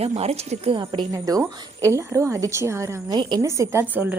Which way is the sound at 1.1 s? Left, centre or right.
Right.